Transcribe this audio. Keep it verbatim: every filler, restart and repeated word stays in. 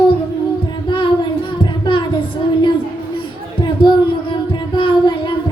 പ്രഭാവൽ പ്രഭാത സൂനം പ്രഭോമുഖം പ്രഭാവലം.